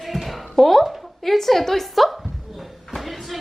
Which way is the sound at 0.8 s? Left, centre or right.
Centre.